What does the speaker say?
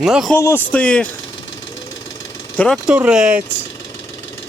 На холостих. Тракторець.